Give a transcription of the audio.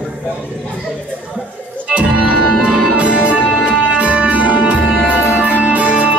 (no speech)